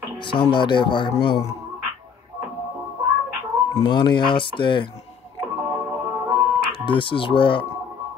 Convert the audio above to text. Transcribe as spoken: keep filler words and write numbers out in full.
Something like that if I can remember. Money I Stack. This is rap.